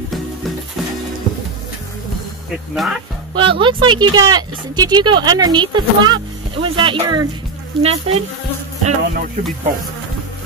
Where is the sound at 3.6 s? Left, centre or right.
Centre.